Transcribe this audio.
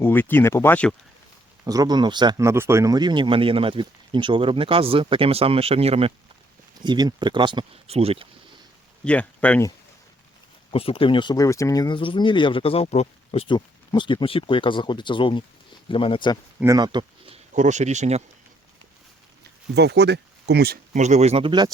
У литті не побачив. Зроблено все на достойному рівні. У мене є намет від іншого виробника з такими самими шарнірами, і він прекрасно служить. Є певні конструктивні особливості, мені не зрозумілі. Я вже казав про ось цю москітну сітку, яка знаходиться зовні. Для мене це не надто хороше рішення. Два входи, комусь, можливо, і знадобляться.